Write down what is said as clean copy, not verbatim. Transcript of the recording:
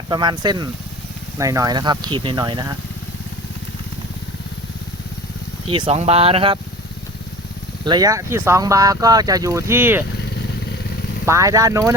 ประมาณเส้น หน่อยๆนะครับ ขีดหน่อยๆนะฮะ ที่2บาร์นะครับ ระยะที่2บาร์ก็จะอยู่ที่ ปลายด้านโน้น